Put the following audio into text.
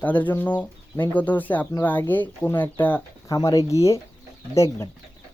তাদের জন্য মেইন কথা হচ্ছে আপনারা আগে কোনো একটা খামারে গিয়ে দেখবেন।